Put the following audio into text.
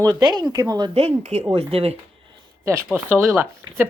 Молоденький, молоденький, ось диви, теж посолила. Це.